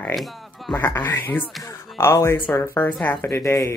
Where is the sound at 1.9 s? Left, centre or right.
Left.